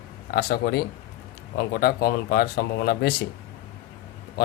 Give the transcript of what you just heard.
আশা করি অঙ্কটা কমন পাওয়ার সম্ভাবনা বেশি।